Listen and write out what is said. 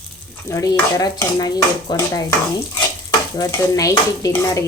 ನೋಡಿ, ಈ ಥರ ಚೆನ್ನಾಗಿ ಹುರ್ಕೊತಾ ಇದ್ದೀನಿ. ಇವತ್ತು ನೈಟಿಗೆ ಡಿನ್ನರ್ಗೆ.